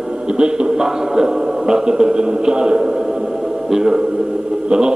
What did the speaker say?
E questo basta per denunciare la nostra.